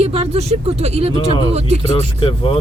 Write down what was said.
Bardzo szybko, to ile by trzeba było I troszkę wody.